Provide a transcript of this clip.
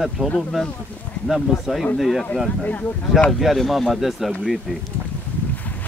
Tolov mend, ne misayîb, ne yeqrar mend. Jar diyarê ma ma dest ra gurêtê.